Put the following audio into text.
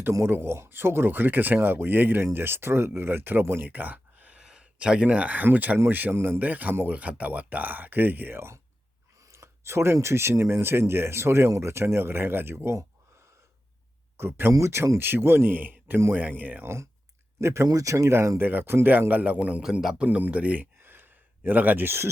도 모르고 속으로 그렇게 생각하고 얘기를 이제 스토리를 들어보니까 자기는 아무 잘못이 없는데 감옥을 갔다 왔다 그 얘기예요. 소령 출신이면서 이제 소령으로 전역을 해가지고 그 병무청 직원이 된 모양이에요. 근데 병무청이라는 데가 군대 안 가려고는 그 나쁜 놈들이 여러 가지.